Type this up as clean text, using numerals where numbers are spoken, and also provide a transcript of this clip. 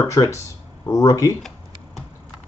Portraits rookie.